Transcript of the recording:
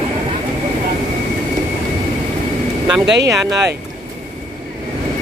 5 kg nha anh ơi.